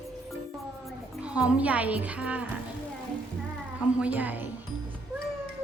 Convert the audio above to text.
หอมใหญ่ค่ะ หอมหัวใหญ่